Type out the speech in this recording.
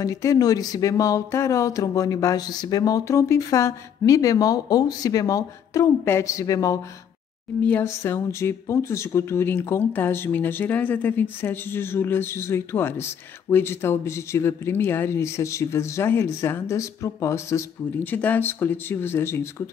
Tenor em si bemol, tarol, trombone baixo si bemol, trompa em fá, mi bemol ou si bemol, trompete si bemol. Premiação de Pontos de Cultura em Contagem, Minas Gerais, até 27 de julho, às 18 horas. O edital objetivo é premiar iniciativas já realizadas, propostas por entidades, coletivos e agentes culturais.